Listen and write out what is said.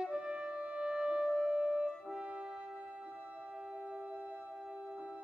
(no speech)